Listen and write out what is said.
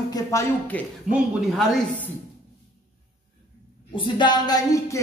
Payuke. Mungu ni halisi. Usidanganyike.